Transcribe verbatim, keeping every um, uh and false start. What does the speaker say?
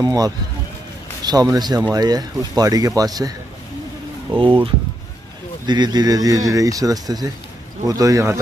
हम आप सामने से हम आए हैं उस पहाड़ी के पास से, और धीरे धीरे धीरे धीरे इस रास्ते से वो तो यहाँ तक।